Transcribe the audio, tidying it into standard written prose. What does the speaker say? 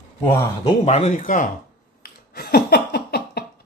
와, 너무 많으니까.